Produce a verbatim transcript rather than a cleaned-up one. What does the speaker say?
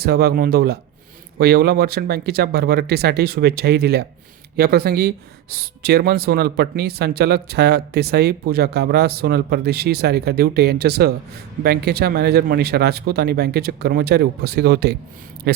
सहभाग नोंदवला व येवला मर्चंट बँकेच्या भरभराटीसाठी शुभेच्छाही दिल्या. याप्रसंगी चेअरमन सोनल पटणी, संचालक छाया देसाई, पूजा काबरा, सोनल परदेशी, सारिका दिवटे यांच्यासह बँकेच्या मॅनेजर मनीषा राजपूत आणि बँकेचे कर्मचारी उपस्थित होते.